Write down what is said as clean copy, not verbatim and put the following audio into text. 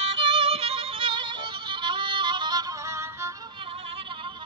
(no speech)